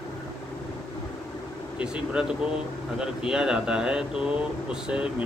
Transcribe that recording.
किसी व्रत को अगर किया जाता है तो उससे।